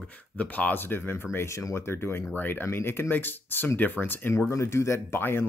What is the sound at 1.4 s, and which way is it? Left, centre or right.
Speech, left.